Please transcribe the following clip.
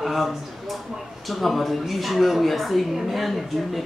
Talking about an issue where we are saying men do.